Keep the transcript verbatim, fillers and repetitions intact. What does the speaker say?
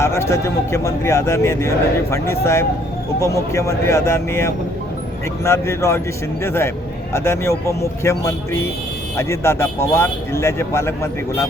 महाराष्ट्राचे मुख्यमंत्री आदरणीय देवेंद्रजी फडणवीस साहेब, उपमुख्यमंत्री आदरणीय एकनाथजीरावजी शिंदे साहेब, आदरणीय उपमुख्यमंत्री अजितदादा पवार, जिल्ह्याचे पालकमंत्री गुलाब.